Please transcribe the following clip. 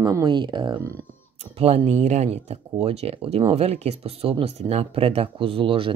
Imamo i planiranje takođe. Ovdje imamo velike sposobnosti, napredak uz uložen.